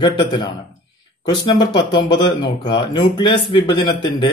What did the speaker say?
ഘട്ടത്തിലാണ്. Question number 19 നോക്കുക. Nucleus വിഭജനത്തിന്റെ